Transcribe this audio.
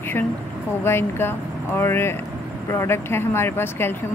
होगा इनका। और प्रोडक्ट है हमारे पास कैल्शियम।